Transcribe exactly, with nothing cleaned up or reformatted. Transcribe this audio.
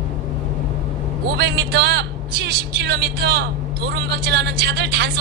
오백 미터 앞 칠십 킬로미터 도름박질하는 차들 단속.